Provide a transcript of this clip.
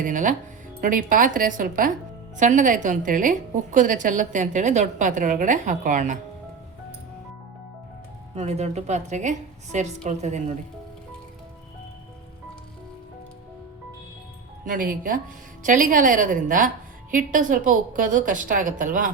ಇದೀನಲ್ಲ ನೋಡಿ, ಈ ಪಾತ್ರೆ ಸ್ವಲ್ಪ ಸಣ್ಣದಾಯಿತು ಅಂತೇಳಿ ಉಕ್ಕಿದ್ರೆ ಚೆಲ್ಲುತ್ತೆ ಅಂತೇಳಿ ದೊಡ್ಡ ಪಾತ್ರೆ ಒಳಗಡೆ ಹಾಕೋಣ. ನೋಡಿ, ದೊಡ್ಡ ಪಾತ್ರೆಗೆ ಸೇರಿಸ್ಕೊಳ್ತಾ ಇದೀನಿ ನೋಡಿ. ನೋಡಿ, ಈಗ ಚಳಿಗಾಲ ಇರೋದ್ರಿಂದ ಹಿಟ್ಟು ಸ್ವಲ್ಪ ಉಕ್ಕೋದು ಕಷ್ಟ ಆಗುತ್ತಲ್ವ.